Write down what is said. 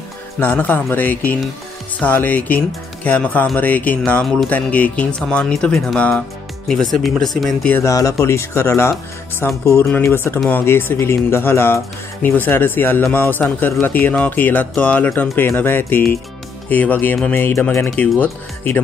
නාන කාමරයකින්, සාලයකින්, කෑම කාමරයකින් නා මුළු තැන් ගෙයකින් සමන්විත වෙනවා. නිවස බිමට සිමෙන්තිය දාලා පොලිෂ් කරලා සම්පූර්ණ නිවසටම වගේ සිවිලිම් ගහලා නිවස වැඩ සියල්ලම අවසන් කරලා තියෙනවා කියලත් ඔයාලටම පේනවා ඇති. ඒ වගේම මේ ඉඩම ගැන කිව්වොත් ඉඩම.